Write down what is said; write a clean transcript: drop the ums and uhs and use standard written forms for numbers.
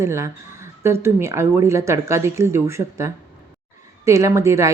ना तर तुम्ही आळूवडीला तडका देखील देऊ शकता. तेलामध्ये राई.